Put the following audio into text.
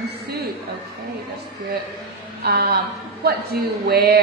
Suit. Okay, that's good. What do you wear?